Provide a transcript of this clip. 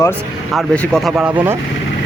আর বেশি কথা বাড়াবো না।